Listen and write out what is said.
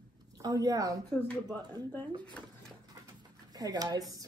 Oh yeah. Because the button thing. Okay guys.